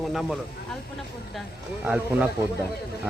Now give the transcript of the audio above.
নাম বলো। আলপনা পোদ্দার। আলপনা পোদ্দার।